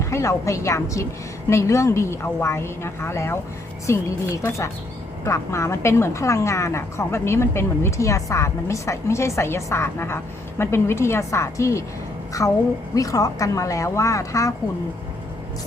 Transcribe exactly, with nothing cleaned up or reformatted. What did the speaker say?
ให้เราพยายามคิดในเรื่องดีเอาไว้นะคะ แล้วสิ่งดีๆก็จะ กลับมา มันเป็นเหมือนพลังงานอะของแบบนี้มันเป็นเหมือนวิทยาศาสตร์ มันไม่ใช่ไม่ใช่ไสยศาสตร์นะคะ มันเป็นวิทยาศาสตร์ที่เขาวิเคราะห์กันมาแล้วว่าถ้าคุณ